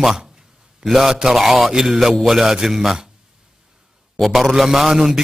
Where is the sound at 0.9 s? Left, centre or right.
Centre.